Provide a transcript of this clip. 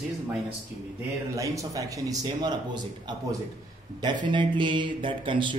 Is minus QE. Their lines of action is same or opposite? Opposite. Definitely that constitutes.